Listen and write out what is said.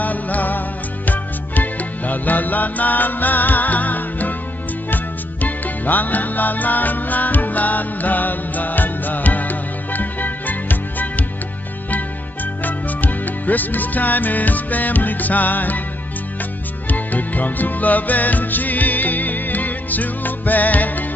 La la la la la la la la la la la la la la la. Christmas time is family time. It comes with love and cheer. Too bad.